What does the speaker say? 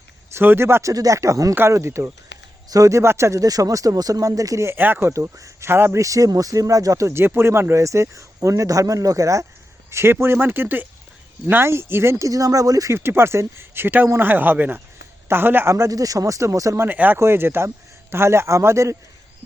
Saudi বাচ্চা যদি একটা হুঙ্কারও দিত, সৌদি বাচ্চা যদি সমস্ত মুসলমানদেরকে নিয়ে এক হতো, সারা বিশ্বে মুসলিমরা যত যে পরিমাণ রয়েছে অন্য ধর্মের লোকেরা সে পরিমাণ কিন্তু নাই, ইভেন কি যদি আমরা বলি 50%, সেটাও মনে হয় হবে না। তাহলে আমরা যদি সমস্ত মুসলমান এক হয়ে যেতাম, তাহলে আমাদের